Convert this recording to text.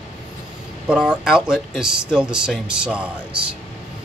But our outlet is still the same size.